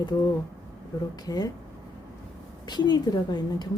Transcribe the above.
도 이렇게 핀이 들어가 있는.